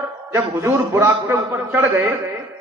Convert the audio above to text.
जब हुजूर बुराक पे ऊपर चढ़ गए।